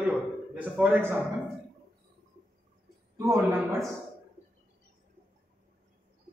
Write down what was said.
होता है। जैसे for example two whole numbers।